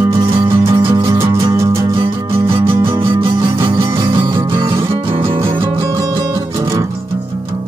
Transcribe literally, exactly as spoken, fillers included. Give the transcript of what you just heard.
(no speech)